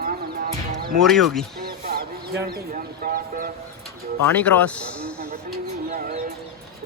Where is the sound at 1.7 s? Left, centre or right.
Right.